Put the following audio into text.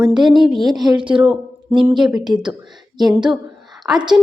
ಮುಂದೆ ನೀವು ಏನು ಹೇಳ್ತೀರೋ ನಿಮಗೆ ಬಿಟ್ಟಿದ್ದು ಎಂದು ಅಜ್ಜನ.